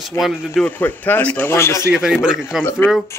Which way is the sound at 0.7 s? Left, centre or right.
Left.